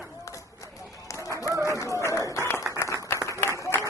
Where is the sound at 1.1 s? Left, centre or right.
Left.